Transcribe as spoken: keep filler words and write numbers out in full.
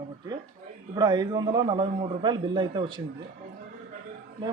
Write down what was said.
కాబట్టి ఇప్పుడు ఐదు వందల నలభై మూడు రూపాయలు బిల్ అయితే వచ్చింది. మేము.